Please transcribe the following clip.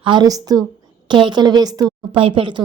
అరుస్తూ కేకలు వేస్తూ భయపెడుతుంది.